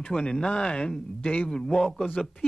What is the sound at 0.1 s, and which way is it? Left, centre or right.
A man's voice, centre.